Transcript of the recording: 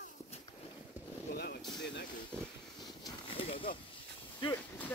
Go that way. Stay in that group. There you go. Go. Do it.